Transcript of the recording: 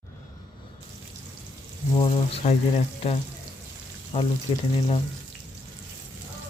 বড় সাইজের একটা আলু কেটে নিলাম।